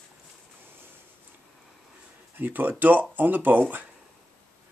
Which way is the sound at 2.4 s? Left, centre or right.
Right.